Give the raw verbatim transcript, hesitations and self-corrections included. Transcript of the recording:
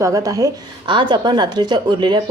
स्वागत आहे. आज आपण रात्रीच्या उरलेल्या.